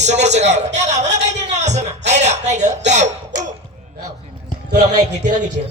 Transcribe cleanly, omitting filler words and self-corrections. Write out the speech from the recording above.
समोरच्या गावाला. त्या गावाला काहीतरी नाव असं ना. आहे ना. काय ग? गाव. गाव. तुला माहित नाही, तिला विचार.